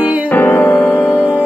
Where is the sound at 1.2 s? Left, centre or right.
Right.